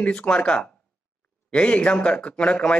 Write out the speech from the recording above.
नीतीश कुमार का, यही exam conduct करवाए।